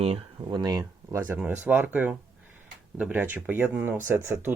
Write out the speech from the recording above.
Вони лазерною сваркою, добряче поєднано. Все це тут.